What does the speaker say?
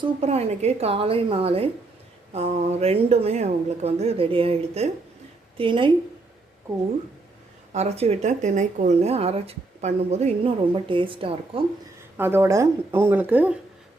சூப்பராக இன்றைக்கி காலை மாலை ரெண்டுமே உங்களுக்கு வந்து ரெடி ஆகிடுது. திணை கூழ் அரைச்சி விட்ட திணை கூழுங்க. அரைச்சி பண்ணும்போது இன்னும் ரொம்ப டேஸ்ட்டாக இருக்கும். அதோட உங்களுக்கு.